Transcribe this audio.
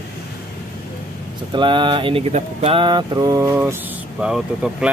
Setelah ini kita buka, terus baut tutup klep.